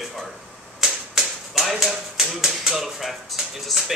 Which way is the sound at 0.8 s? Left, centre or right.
Centre.